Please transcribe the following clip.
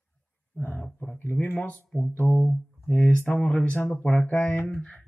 Por aquí lo vimos, punto. Estamos revisando por acá en.